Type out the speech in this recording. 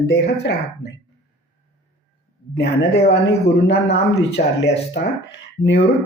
संदेहच राहत नाही. ज्ञानदेवांनी गुरूंना नाम विचारले असता निवृत्त.